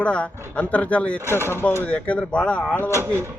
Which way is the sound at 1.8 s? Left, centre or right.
Left.